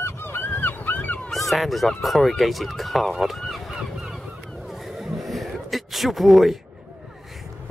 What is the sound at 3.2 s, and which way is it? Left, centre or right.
Honk, centre.